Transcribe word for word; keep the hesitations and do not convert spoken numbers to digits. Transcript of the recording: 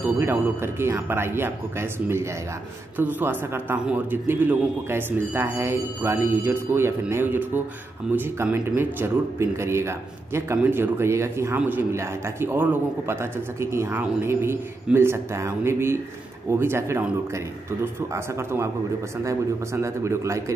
तो भी डाउनलोड करके यहाँ पर आइए, आपको कैश मिल जाएगा। तो दोस्तों आशा करता हूँ और जितने भी लोगों को कैश मिलता है, पुराने यूजर्स को या फिर नए यूजर्स को, मुझे कमेंट में ज़रूर पिन करिएगा या कमेंट जरूर करिएगा कि हाँ मुझे मिला है, ताकि और लोगों को पता चल सके कि हाँ उन्हें भी मिल सकता है, उन्हें भी वो भी जाके डाउनलोड करें। तो दोस्तों आशा करता हूँ आपको वीडियो पसंद आए। वीडियो पसंद आए तो वीडियो को लाइक करिए।